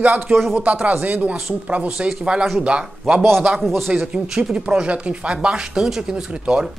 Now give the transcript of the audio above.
Ligado que hoje eu vou estar trazendo um assunto para vocês que vai lhe ajudar. Vou abordar com vocês aqui um tipo de projeto que a gente faz bastante aqui no escritório.